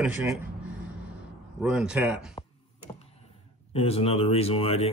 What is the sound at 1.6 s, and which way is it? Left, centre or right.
Speech, centre.